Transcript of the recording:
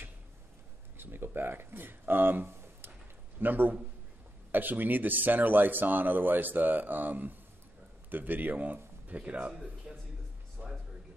So let me go back. Actually, we need the center lights on, otherwise the video won't pick it up. Can't see the slides very good.